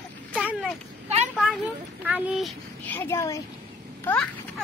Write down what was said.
छान नाही पाणी आणि ह्याच्यावर.